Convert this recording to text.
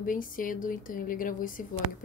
Bem cedo, então ele gravou esse vlog.